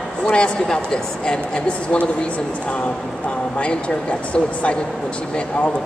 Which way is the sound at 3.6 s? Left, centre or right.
Left.